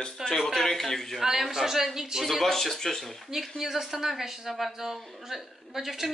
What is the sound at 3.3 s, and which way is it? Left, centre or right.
Speech, centre.